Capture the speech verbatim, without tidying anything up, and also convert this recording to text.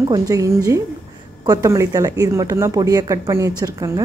கொஞ்சம் இஞ்சி, கொத்தமல்லி தழை, இது மட்டும்தான் பொடியாக கட் பண்ணி வச்சுருக்கேங்க.